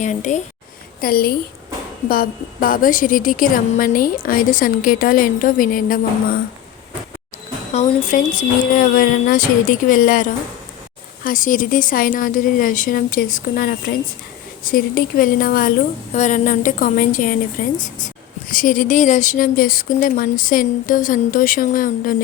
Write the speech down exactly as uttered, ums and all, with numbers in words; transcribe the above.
అంటే తల్లి బాబా షిరిడికి రమ్మని ఐదు సంకేతాలు ఏంటో వినేద్దామమ్మా. అవును ఫ్రెండ్స్, మీరు ఎవరైనా షిరిడికి వెళ్ళారా? ఆ షిరిడి సాయినాథుడి దర్శనం చేసుకున్నారా ఫ్రెండ్స్? షిరిడికి వెళ్ళిన వాళ్ళు ఎవరన్నా ఉంటే కామెంట్ చేయండి ఫ్రెండ్స్. షిరిడి దర్శనం చేసుకుంటే మనసు ఎంతో సంతోషంగా ఉంటుంది.